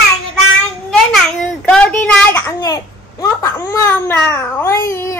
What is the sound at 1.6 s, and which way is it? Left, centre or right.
A child's voice, centre.